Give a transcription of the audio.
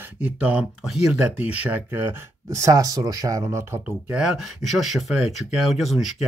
Itt a hirdetések 100-szoros áron adhatók el, és azt se felejtsük el, hogy azon is kell.